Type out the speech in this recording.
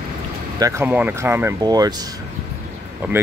That come on the comment boards of